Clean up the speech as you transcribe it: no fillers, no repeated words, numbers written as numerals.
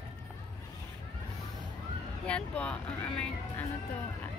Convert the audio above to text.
Yan po, ang aming, ano to,